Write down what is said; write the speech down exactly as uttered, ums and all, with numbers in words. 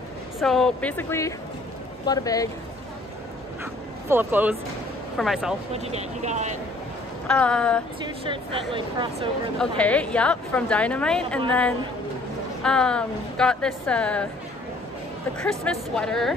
So basically, bought a bag full of clothes for myself. What'd you get? You got uh, two shirts that like cross over. The Okay, yep, from Dynamite, and then um, got this uh, the Christmas sweater.